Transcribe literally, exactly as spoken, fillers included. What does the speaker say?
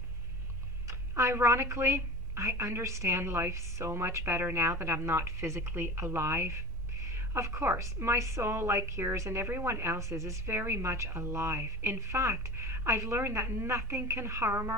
Ironically, I understand life so much better now that I'm not physically alive. Of course, my soul, like yours and everyone else's, is very much alive. In fact, I've learned that nothing can harm our